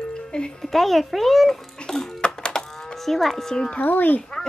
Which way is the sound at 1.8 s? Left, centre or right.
Centre.